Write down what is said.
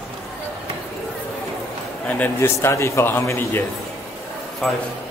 And then you study for how many years? 5.